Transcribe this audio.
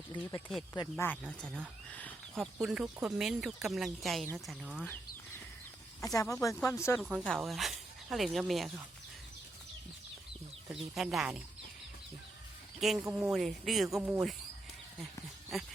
หรือประเทศเพื่อนบ้านเนาะจ้ะเนาะ ขอบคุณทุกคอมเมนต์ทุกกำลังใจเนาะจ้ะเนาะ อาจารย์มาเบิ่งความส้นของเขาอะเขาเล่นกับเมียเขา นี่ตัวนี้แพนด้านี่ เก่งกว่าหมูนี่ดื้อกว่าหมูนี่